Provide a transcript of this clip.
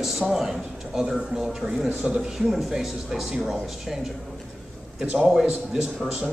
Assigned to other military units, so the human faces they see are always changing. It's always this person.